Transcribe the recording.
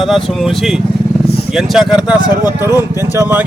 दादा सोमवंशी यांच्याकरता सर्व तरुण त्यांच्या मागे.